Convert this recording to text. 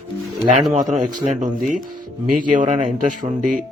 Land మాత్రం excellent ఉంది. మీకు ఎవరైనా ఇంట్రెస్ట్ ఉండి.